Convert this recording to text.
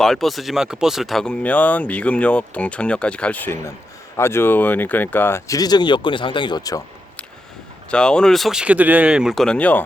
마을버스지만 그 버스를 타면 미금역, 동촌역까지 갈 수 있는 아주 그러니까 지리적인 여건이 상당히 좋죠. 자, 오늘 소개시켜드릴 물건은요.